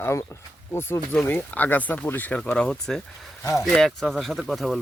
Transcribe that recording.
কচুর জমি আগাছা পরিষ্কার করা হচ্ছে। তো এক চাচার সাথে কথা বলবো।